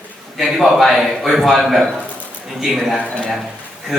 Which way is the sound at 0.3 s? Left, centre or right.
Centre.